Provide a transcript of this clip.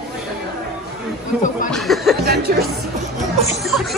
What's so funny? Adventures.